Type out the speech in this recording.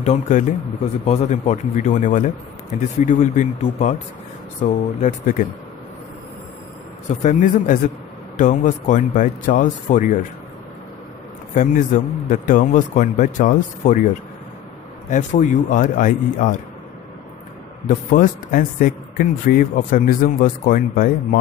Down कर लें because ये बहुत ज़्यादा important video होने वाला है and this video will be in two parts. So let's begin. So feminism as a term was coined by Charles Fourier. Feminism, the term was coined by Charles Fourier, Fourier. The first and second wave of feminism was coined by